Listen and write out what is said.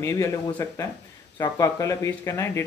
में भी अलग हो सकता है। सो आपको आपका वाला पेस्ट करना है। डेट।